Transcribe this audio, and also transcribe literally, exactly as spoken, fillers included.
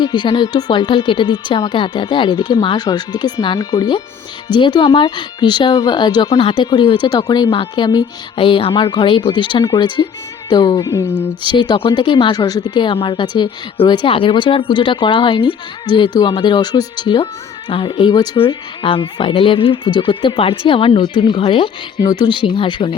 কৃষাণু একটু ফল টল কেটে দিচ্ছে আমাকে হাতে হাতে। আর এদিকে মা সরস্বতীকে স্নান করিয়ে, যেহেতু আমার কৃষক যখন হাতে খড়ি হয়েছে তখন এই মাকে আমি এই আমার ঘরেই প্রতিষ্ঠান করেছি, তো সেই তখন থেকেই মা সরস্বতীকে আমার কাছে রয়েছে। আগের বছর আর পুজোটা করা হয়নি যেহেতু আমাদের অসুখ ছিল, আর এই বছর ফাইনালি আমি পুজো করতে পারছি আমার নতুন ঘরে নতুন সিংহাসনে।